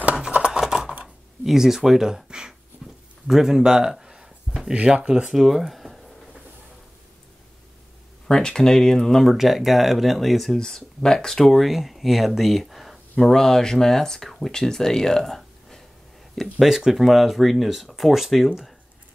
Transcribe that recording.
Easiest way to, driven by Jacques Lafleur. French-Canadian lumberjack guy, evidently, is his backstory. He had the Mirage mask, which is a, basically from what I was reading, is force field.